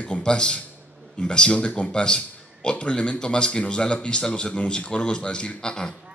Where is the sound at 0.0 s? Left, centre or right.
Left.